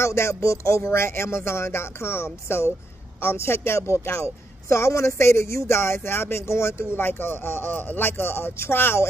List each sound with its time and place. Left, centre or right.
0.0 s speech: left